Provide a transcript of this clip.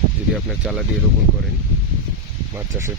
যদি আপনার চালা দিয়ে রোপণ করেন মাছ চাষের।